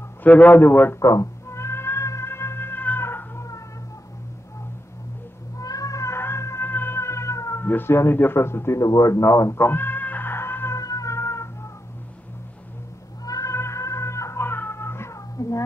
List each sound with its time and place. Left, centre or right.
0.2 s a man's voice: left
0.9 s speech: left
1.5 s cat: left
5.6 s music: left
7.6 s speech: left
8.8 s a man's voice: left
9.6 s cat: left
10.8 s music: left
11.1 s cat: left
13.2 s cat: left
13.6 s music: left
15.4 s a sound: left